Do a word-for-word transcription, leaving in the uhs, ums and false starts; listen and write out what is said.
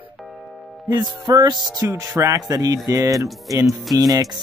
His first two tracks that he did in Phoenix.